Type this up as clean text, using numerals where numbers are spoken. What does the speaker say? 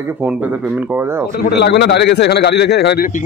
ফোনপেতে পেমেন্ট করা যায়, হোটেল ফোটেল লাগবে না, ডাইরেক্ট এসে এখানে গাড়ি রেখে এখানে ডিরেক্ট।